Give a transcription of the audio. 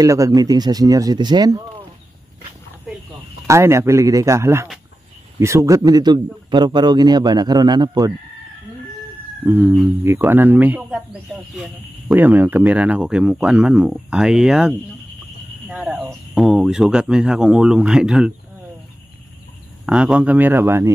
Hello kag meeting sa senior citizen? Apil ko. Ay, ni apil gid ka. Hala. Gisugat mi dito paro-paro gini ba na karon na pod. Gikuanan mi. Sugat bitaw siya no. Kuya mo yung kamera nako kay mo kuan man mo. Hayag. Nara oh. Oh, gisugat mi sa akong ulo, mga idol. Ang ako ang kamera ba ni.